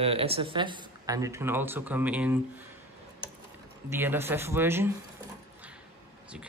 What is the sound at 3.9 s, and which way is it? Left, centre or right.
Speech, centre.